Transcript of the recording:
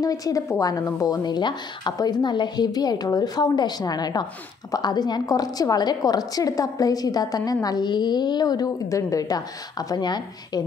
വെച്ച് ഇത് പോകാനൊന്നും പോകുന്നില്ല. അപ്പോൾ ഇത് നല്ല ഹെവി ആയിട്ടുള്ളൊരു ഫൗണ്ടേഷനാണ് കേട്ടോ. അപ്പോൾ അത് ഞാൻ വളരെ കുറച്ചെടുത്ത് അപ്ലൈ ചെയ്താൽ തന്നെ നല്ലൊരു ഇതുണ്ട് കേട്ടോ. അപ്പോൾ ഞാൻ